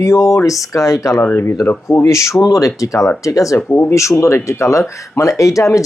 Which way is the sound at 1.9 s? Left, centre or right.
Left.